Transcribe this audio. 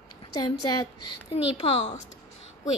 Sam said. Then he paused.